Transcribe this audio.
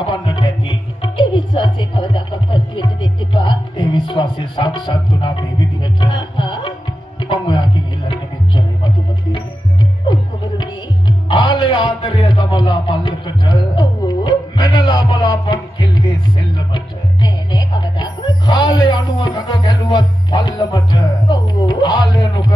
ලබන්නට ඇති. ඒ විශ්වාසය කවදාකවත් පත්තු වෙන්න දෙන්න එපා. ඒ විශ්වාසය සාක්ෂාත් වුණා මේ විදිහට. මම ඔයාගෙන් ඉල්ලන්නේ මෙච්චරයි මధుමතී. ඔව් කුමරුනි. ආලය ආදරය දමලා මල්ලකට. ඔව්. මැනලා බලාපන් කෙල්ලේ සෙල්ලමට. නෑ නෑ කවදාකවත්. කාලය අනුව ගඟ ගැලුවත් පල්ලමට. ඔව්. ආලය.